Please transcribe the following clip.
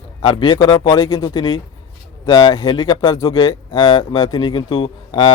আর বিয়ে করার পরেই কিন্তু তিনি হেলিকপ্টার যোগে তিনি কিন্তু